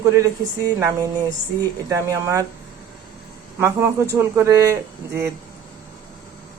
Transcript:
করে রেখেছি, নামিয়ে নিয়ে এসেছি। এটা আমি আমার মাখো মাখো ঝোল করে যে।